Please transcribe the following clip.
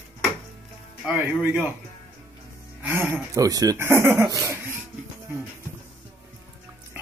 Alright, here we go. Oh shit.